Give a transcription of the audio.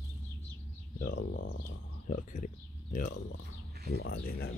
يا الله يا كريم، يا الله، الله هذه نعمة.